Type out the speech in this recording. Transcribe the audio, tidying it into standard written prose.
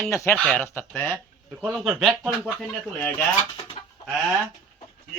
না সেরছে রাস্তাতে কলম কর, ব্যাগ কলম করছেন না তুলে এটা। হ্যাঁ।